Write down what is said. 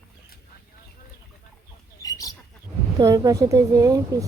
তো ওই পাশে তো যে।